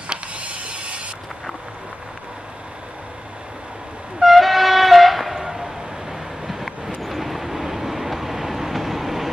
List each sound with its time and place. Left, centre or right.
0.1 s mechanisms: right
4.2 s train: centre
6.4 s vehicle: centre